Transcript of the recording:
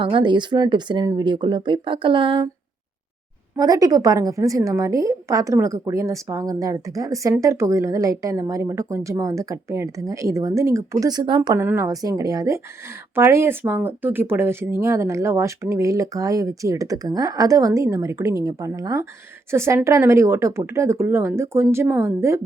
வாங்க அந்த யூஸ்ஃபுல்லான டிப்ஸ் என்னென்னு வீடியோக்குள்ளே போய் பார்க்கலாம். மொதல் டிப்பு பாருங்கள் ஃப்ரெண்ட்ஸ், இந்த மாதிரி பாத்திரம் விளக்கக்கூடிய அந்த ஸ்பாங் வந்து எடுத்துங்க. அந்த சென்டர் பகுதியில் வந்து லைட்டாக இந்த மாதிரி மட்டும் கொஞ்சமாக வந்து கட் பண்ணி எடுத்துங்க. இது வந்து நீங்கள் புதுசு தான் பண்ணணும்னு அவசியம் கிடையாது. பழைய ஸ்பாங் தூக்கி போட வச்சுருந்தீங்க, அதை நல்லா வாஷ் பண்ணி வெயிலில் காய வச்சு எடுத்துக்கோங்க. அதை வந்து இந்த மாதிரி கூட நீங்கள் பண்ணலாம். ஸோ சென்டராக அந்த மாதிரி ஓட்டை போட்டுட்டு அதுக்குள்ளே வந்து கொஞ்சமாக வந்து